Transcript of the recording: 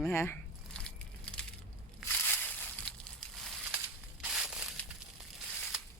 นะคะ